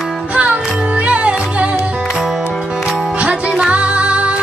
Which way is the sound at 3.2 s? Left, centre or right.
Right.